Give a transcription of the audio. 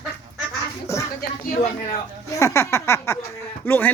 ก็จะเคี่ยว ลวกให้แล้ว ลวกให้